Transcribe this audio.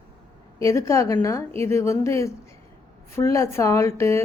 எதுக்காகன்னா இது வந்து ஃபுல்லாக சால்ட்டு.